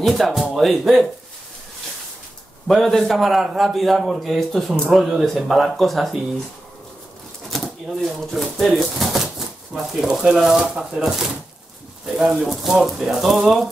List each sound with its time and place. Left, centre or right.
0.0 s a man's voice: centre
2.7 s a man's voice: centre
7.4 s speech: centre
12.2 s a man's voice: centre